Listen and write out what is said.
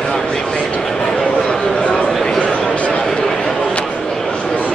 Not repaint.